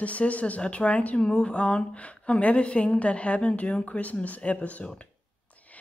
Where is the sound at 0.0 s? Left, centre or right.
Left.